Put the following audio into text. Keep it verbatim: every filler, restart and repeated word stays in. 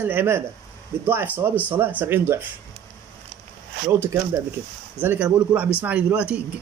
العمامة بتضاعف ثواب الصلاة سبعين ضعف. أنا قلت الكلام ده قبل كده، لذلك أنا بقول لكل واحد بيسمعني دلوقتي.